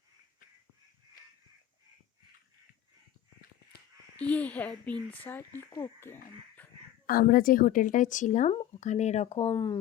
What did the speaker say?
ये है बिनसा eco camp. আমরা যে হোটেলটায় ছিলাম ওখানে এরকম।